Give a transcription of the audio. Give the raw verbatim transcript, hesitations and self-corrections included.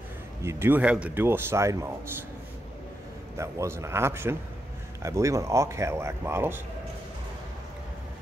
You do have the dual side mounts. That was an option, I believe, on all Cadillac models.